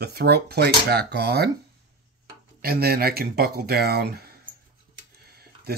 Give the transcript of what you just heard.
The throat plate back on, and then I can buckle down this.